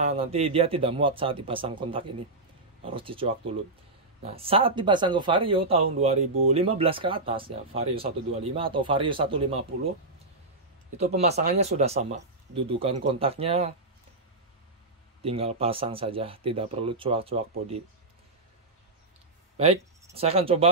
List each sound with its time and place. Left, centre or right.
0.0 s speech: centre
11.0 s speech: centre
15.2 s speech: centre
19.5 s speech: centre